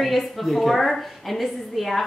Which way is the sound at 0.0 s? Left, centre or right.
Centre.